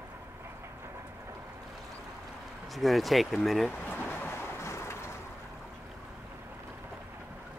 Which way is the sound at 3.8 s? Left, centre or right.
Left.